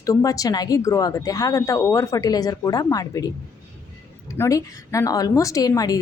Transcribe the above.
ತುಂಬ ಚೆನ್ನಾಗಿ ಗ್ರೋ ಆಗುತ್ತೆ. ಹಾಗಂತ ಓವರ್ ಫರ್ಟಿಲೈಸರ್ ಕೂಡ ಮಾಡಬೇಡಿ. ನೋಡಿ, ನಾನು ಆಲ್ಮೋಸ್ಟ್ ಏನು ಮಾಡಿದ್ದೀನಿ.